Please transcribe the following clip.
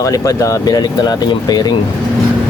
Kalipad, binalik na natin yung pairing.